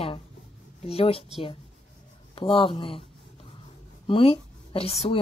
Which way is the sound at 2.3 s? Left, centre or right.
Centre.